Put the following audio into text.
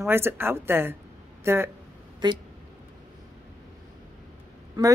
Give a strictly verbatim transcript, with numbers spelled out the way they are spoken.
Why is it out there? The, they, most